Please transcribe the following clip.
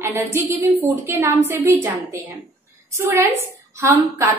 Energy giving food के नाम से भी जानते हैं। स्टूडेंट्स, हम